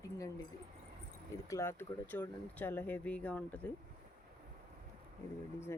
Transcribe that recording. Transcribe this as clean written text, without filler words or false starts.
అండి ఇది. ఇది క్లాత్ కూడా చూడండి, చాలా హెవీగా ఉంటుంది. ఇది డిజైన్.